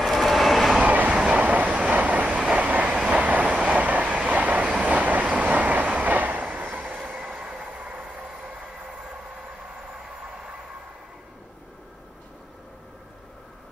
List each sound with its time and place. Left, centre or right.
0.0 s vehicle: centre
0.8 s train: right
2.5 s vehicle: right
2.9 s train: right
4.8 s vehicle: right
5.3 s train: right